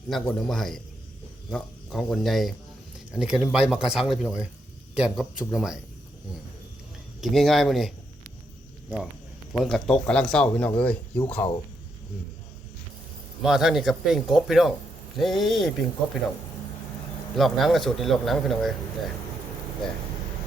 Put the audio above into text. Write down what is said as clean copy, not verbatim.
นางอ้นเอามาให้ เนาะของอ้นใหญ่ อันนี้ก็เป็นใบมักกะสังเลยพี่น้องเอ้ยแก้มกับซุปหน่อไม้ กินง่ายๆมื้อนี้ เนาะฝนก็ตกกำลังเศร้าพี่น้องเอ้ยหิวข้าว มาทางนี้ก็ปิ้งกบพี่น้องนี่ปิ้งกบพี่น้อง ลอกหนังนะสูตรนี้ลอกหนังพี่น้องเอ้ยนี่ นี่